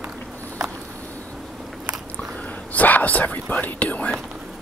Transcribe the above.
So how's everybody doing?